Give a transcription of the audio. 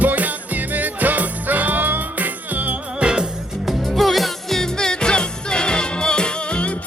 Bo jak nie my, to kto? Bo jak nie my, to kto?